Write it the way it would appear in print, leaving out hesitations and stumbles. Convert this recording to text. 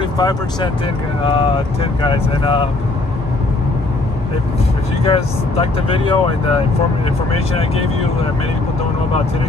5% tint, guys, and if you guys like the video and the information I gave you that many people don't know about tinted.